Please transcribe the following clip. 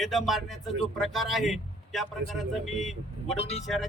बेदम मारण्याचा जो प्रकार आहे त्या प्रकाराचा मी वडवणी शहराच्या.